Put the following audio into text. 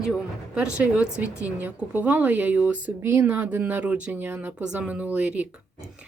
Перше його цвітіння. Купувала я його собі на день народження на позаминулий рік.